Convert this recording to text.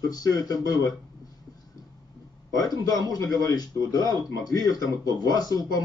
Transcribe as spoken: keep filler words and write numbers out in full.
Что все это было. Поэтому, да, можно говорить, что да, вот Матвеев там вот Власову помог.